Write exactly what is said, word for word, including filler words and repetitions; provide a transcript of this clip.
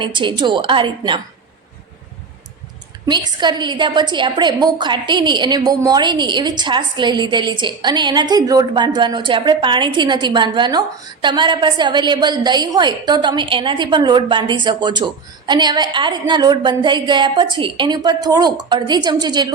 છે. જુઓ, આ રીતના મિક્સ કરી લીધા પછી આપણે બહુ ખાટી નહીં અને બહુ મોડી નહીં એવી છાશ લઈ લીધેલી છે અને એનાથી જ લોટ બાંધવાનો છે. આપણે પાણીથી નથી બાંધવાનો. તમારા પાસે અવેલેબલ દહીં હોય તો તમે એનાથી પણ લોટ બાંધી શકો છો. અને હવે આ રીતના લોટ બંધાઈ ગયા પછી એની ઉપર થોડુંક અડધી ચમચી જેટલું.